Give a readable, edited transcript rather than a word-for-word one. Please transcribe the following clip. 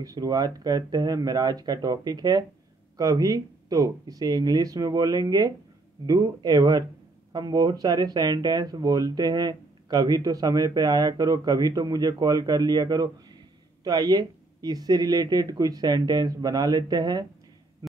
शुरुआत करते हैं। मेरा आज का टॉपिक है कभी तो। इसे इंग्लिश में बोलेंगे do ever. हम बहुत सारे सेंटेंस बोलते हैं, कभी तो समय पे आया करो, कभी तो मुझे कॉल कर लिया करो। तो आइए इससे रिलेटेड कुछ सेंटेंस बना लेते हैं।